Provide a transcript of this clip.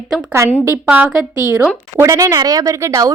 கண்டிப்பாக தீரும். உடனே நிறைய பேருக்கு டவுட்.